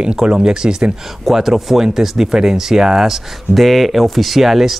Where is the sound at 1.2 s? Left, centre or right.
Centre.